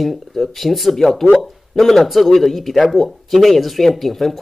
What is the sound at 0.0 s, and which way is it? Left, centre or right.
Speech, centre.